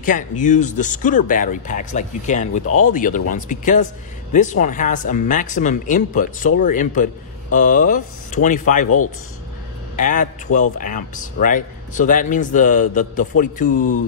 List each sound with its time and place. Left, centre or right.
0.0 s speech: left
8.8 s speech: left
9.9 s speech: left